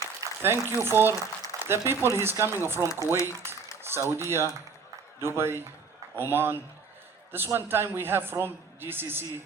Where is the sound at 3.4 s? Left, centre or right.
Right.